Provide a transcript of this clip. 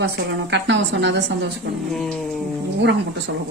சொல்லணும், கட்டினவன் சொன்னாதான் சந்தோஷப்படணும். ஊரகம் மட்டும் சொல்லக்கூடாது.